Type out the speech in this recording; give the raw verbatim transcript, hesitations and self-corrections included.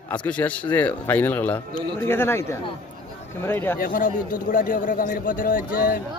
আজকে শেষ যে ফাইনাল খেলা। এখনো বিদ্যুৎ গোড়াটি অগ্রগামীর পথে রয়েছে।